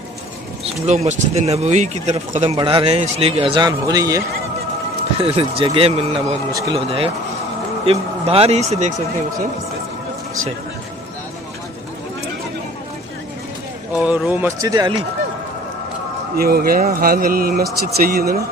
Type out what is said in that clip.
सब लोग मस्जिद नबवी की तरफ कदम बढ़ा रहे हैं, इसलिए कि अजान हो रही है, जगह मिलना बहुत मुश्किल हो जाएगा। ये बाहर ही से देख सकते हैं बस सही। और वो मस्जिद अली, ये हो गया हाज़ल मस्जिद सैयदना।